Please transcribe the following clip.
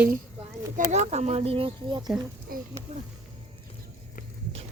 તો ડોકા મારી નાખી.